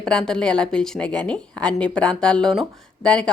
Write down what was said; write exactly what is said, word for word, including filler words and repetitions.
ప్రాంతంలో ఎలా పిలిచినా కానీ అన్ని ప్రాంతాల్లోనూ దానికి.